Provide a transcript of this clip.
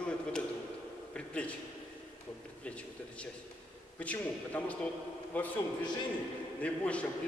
Вот это вот предплечье, вот эта часть. Почему? Потому что вот во всем движении наибольшая